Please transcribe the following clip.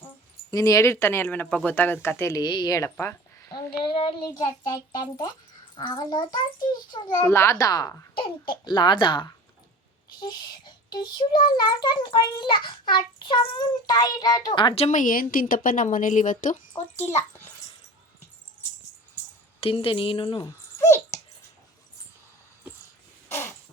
ನೀನು ಹೇಳಿರ್ತಾನೆ ಅಲ್ವೇನಪ್ಪ ಗೊತ್ತಾಗೋದು ಕಥೆಲಿ, ಹೇಳಪ್ಪ. ಒಂದರಲ್ಲಿ ಜೊತೆ ಆಲದ ತ್ರಿಶೂಲ ಲಾದಾ. ಇತ್ತಂತೆ. ಲಾದಾ. ತ್ರಿಶೂಲ ಲಾದನ್ ಕೈಲ ಅಚ್ಚಮ್ಮಂತ ಇರೋದು. ಅಜ್ಜಮ್ಮ ಏನು ತಿಂತಪ್ಪ ನಮ್ಮ ಮನೇಲಿ ಇವತ್ತು? ಗೊತ್ತಿಲ್ಲ. ತಿಂದೆ ನೀನು? ಸ್ವೀಟ್.